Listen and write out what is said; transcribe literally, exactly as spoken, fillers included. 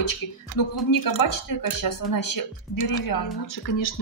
Ну, клубника, бачите, яка сейчас, вона ще дерев'яна. Лучше, конечно,